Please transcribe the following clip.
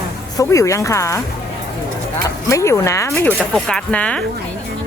ซุปหิวยังคะ ไม่หิวนะ ไม่หิวแต่โฟกัสนะ